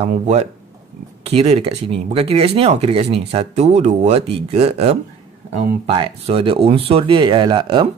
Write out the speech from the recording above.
Kamu buat kira dekat sini. Bukan kira dekat sini, oh, kira dekat sini. 1, 2, 3, 4. So, the unsur dia ialah